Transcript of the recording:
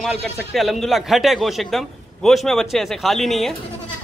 कर सकते हैं। अल्हम्दुलिल्लाह घट है गोश्त, एकदम गोश्त में बच्चे ऐसे खाली नहीं है।